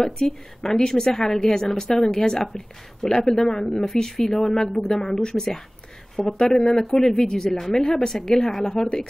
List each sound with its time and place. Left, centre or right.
0.6 s speech: centre